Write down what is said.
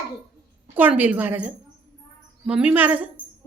કોણ બેલ મારે છે? મમ્મી મારે છે?